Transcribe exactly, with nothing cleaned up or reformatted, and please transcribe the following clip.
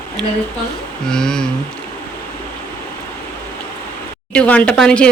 అట్లా తెచ్చుకోను. మ్మ్. ఇటు వంట పని.